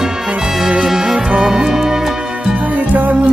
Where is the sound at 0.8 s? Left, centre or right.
Centre.